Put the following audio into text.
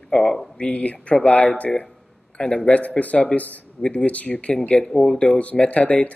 We provide a kind of RESTful service with which you can get all those metadata.